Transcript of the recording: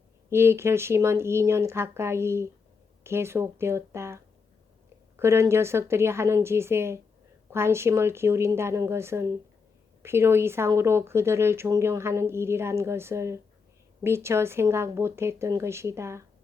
이 결심은 2년 가까이 계속되었다. 그런 녀석들이 하는 짓에 관심을 기울인다는 것은 필요 이상으로 그들을 존경하는 일이란 것을 미처 생각 못했던 것이다.